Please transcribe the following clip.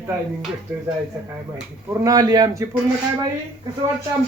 Timing भेटतोय जायचं काय माहिती. पूर्ण आली आमची पूर्ण. काय बाई, कसं वाटतं?